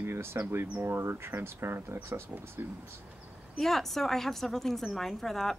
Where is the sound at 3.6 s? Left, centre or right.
Centre.